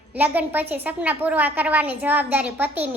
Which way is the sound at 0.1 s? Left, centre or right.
Centre.